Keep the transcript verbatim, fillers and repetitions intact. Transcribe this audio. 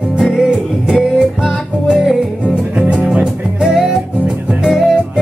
Hey, hey, pack away. Hey, hey.